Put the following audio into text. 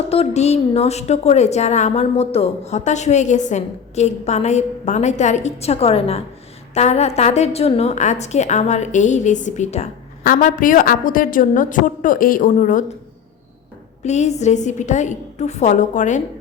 তো ডিম নষ্ট করে যারা আমার মতো হতাশ হয়ে গেছেন, কেক বানাইতে আর ইচ্ছা করে না, তাদের জন্য আজকে আমার এই রেসিপিটা। আমার প্রিয় আপুদের জন্য ছোট্ট এই অনুরোধ, প্লিজ রেসিপিটা একটু ফলো করেন।